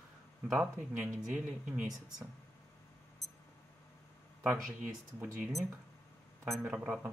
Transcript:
Даты, дня недели и месяцы. Также есть будильник, таймер обратного.